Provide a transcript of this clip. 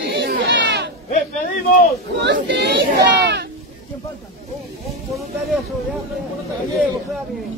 ¡Le pedimos justicia! ¿Quién falta? Un voluntarioso, ya.